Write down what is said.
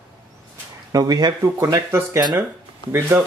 Now we have to connect the scanner with the